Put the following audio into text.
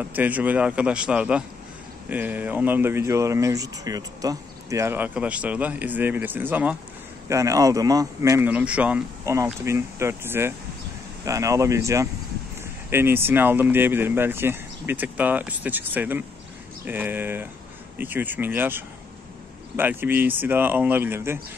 Tecrübeli arkadaşlar da onların da videoları mevcut YouTube'da. Diğer arkadaşları da izleyebilirsiniz ama yani aldığıma memnunum. Şu an 16.400'e yani alabileceğim en iyisini aldım diyebilirim. Belki bir tık daha üste çıksaydım 2-3 milyar belki bir iyisi daha alınabilirdi.